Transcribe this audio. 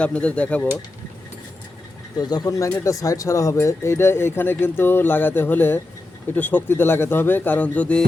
আপনাদের দেখাবো। তো যখন ম্যাগনেটটা সাইড ছাড়া হবে, এইটা এখানে কিন্তু লাগাতে হলে একটু শক্তিতে লাগাতে হবে, কারণ যদি